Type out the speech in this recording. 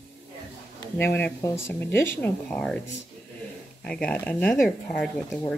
And then when I pulled some additional cards, I got another card with the word